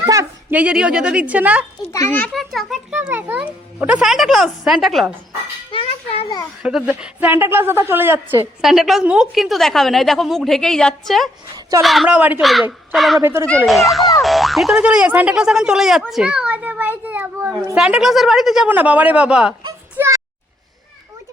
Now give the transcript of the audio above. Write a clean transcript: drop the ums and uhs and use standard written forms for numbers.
থাক, এই যে রিও যেতে দিচ্ছে না। ওটা সান্টা ক্লজ, সান্টা ক্লজ, ওটা সান্টা ক্লজ দাদা চলে যাচ্ছে। সান্টা ক্লজ মুখ কিন্তু দেখাবে না, এই দেখো মুখ ঢেকেই যাচ্ছে। চলো আমরাও বাড়ি চলে যাই, চলো আমরা ভেতরে চলে যাই, ভেতরে চলে যাই। সান্টা ক্লজ এখন চলে যাচ্ছে। সান্টা ক্লজের বাড়িতে যাবো না, বাবারে বাবা।